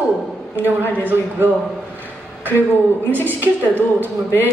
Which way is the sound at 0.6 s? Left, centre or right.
Right.